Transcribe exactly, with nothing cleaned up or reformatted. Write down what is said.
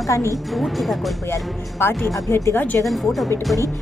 నమ్మకాన్ని పూర్తిగా కోల్పోయారు. పార్టీ అభ్యర్థిగా జగన్ ఫోటో పెట్టుకుని.